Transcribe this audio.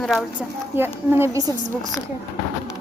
Нравится. Мене бісить звук сухих.